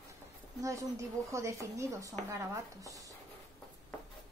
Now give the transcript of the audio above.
No es un dibujo definido, son garabatos.